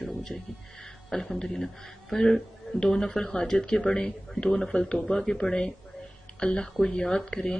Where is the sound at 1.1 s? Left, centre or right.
Centre.